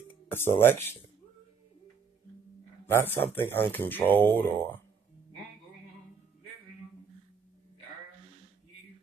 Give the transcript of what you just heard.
A selection. Not something uncontrolled or